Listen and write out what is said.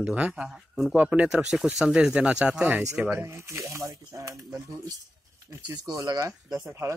बंधु हैं, उनको अपने तरफ से कुछ संदेश देना चाहते हैं इसके बारे में? कि हमारे किसान बंधु इस चीज़ को लगाएं 10-18।